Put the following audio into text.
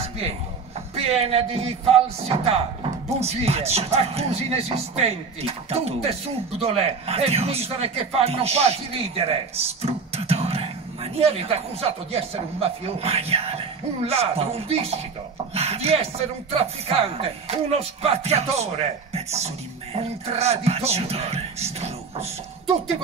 Spiego, piena di falsità, bugie, accuse inesistenti, tutte subdole e misere che fanno quasi ridere. Sfruttatore. Mi avete accusato di essere un mafioso, maiale, un ladro, un viscido, di essere un trafficante, uno spacciatore, pezzo di merda, un traditore, spacciatore, stronzo. Tutti.